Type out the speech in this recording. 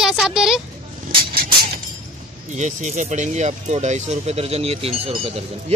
क्या हिसाब दे रहे? ये सीखें पड़ेंगी आपको 250 रुपये दर्जन, ये 300 रुपये दर्जन। ये।